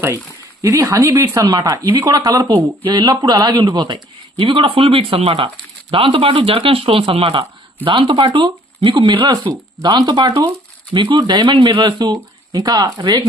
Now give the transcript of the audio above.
ఇది honey beats అన్నమాట. ఇవి కూడా కలర్ పోవు, ఎల్లప్పుడూ అలాగే ఉండిపోతాయి. ఇవి కూడా ఫుల్ బీట్స్ అన్నమాట. దాంతోపాటు జర్కన్ స్టోన్స్ అన్నమాట. దాంతోపాటు మీకు మిర్రర్స్, దాంతోపాటు మీకు డైమండ్ మిర్రర్స్, ఇంకా రేక్.